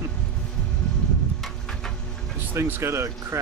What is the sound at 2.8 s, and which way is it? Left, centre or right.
Speech, right.